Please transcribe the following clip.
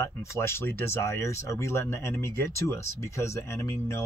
And fleshly desires? Are we letting the enemy get to us? Because the enemy knows.